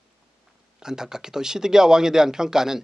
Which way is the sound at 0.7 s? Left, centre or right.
Centre.